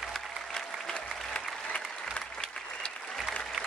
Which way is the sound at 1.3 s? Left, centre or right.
Left.